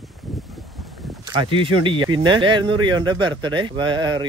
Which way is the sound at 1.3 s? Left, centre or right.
Centre.